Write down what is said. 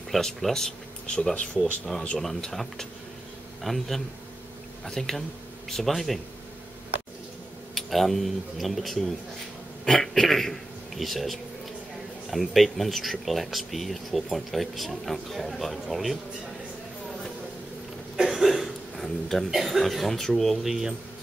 Plus plus, so that's 4 stars on Untappd, and I think I'm surviving. Number 2, he says, Bateman's Triple XP at 4.5% alcohol by volume. And I've gone through all the